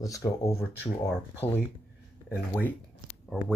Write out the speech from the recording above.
Let's go over to our pulley and weight. Our weight.